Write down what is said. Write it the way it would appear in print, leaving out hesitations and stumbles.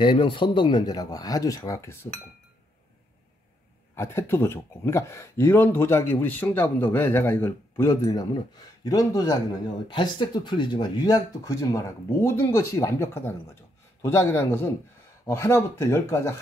대명 선동면제라고 아주 정확히 쓰고, 아, 태토도 좋고. 그러니까 이런 도자기 우리 시청자분들 왜 제가 이걸 보여드리냐면은 이런 도자기는요 발색도 틀리지만 유약도 거짓말하고 모든 것이 완벽하다는 거죠. 도자기라는 것은 하나부터 열까지.